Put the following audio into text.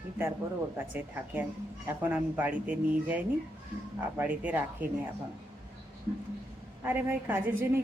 তারপরে ওর কাছে থাকে। এখন আমি বাড়িতে নিয়ে যাইনি আর বাড়িতে রাখিনি এখন। আরে ভাই, কাজের জন্যই।